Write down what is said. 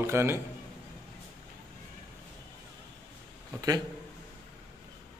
Balcony. Okay.